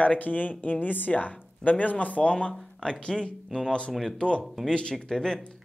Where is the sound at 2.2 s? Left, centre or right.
Left.